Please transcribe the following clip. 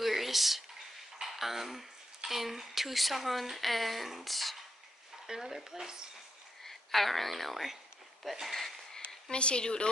Tours in Tucson and another place. I don't really know where, but Missy Doodle.